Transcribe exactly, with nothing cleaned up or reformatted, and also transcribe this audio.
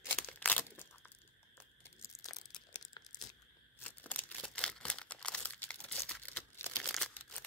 (no speech)